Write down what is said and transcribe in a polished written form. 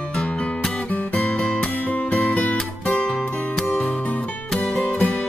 (no speech)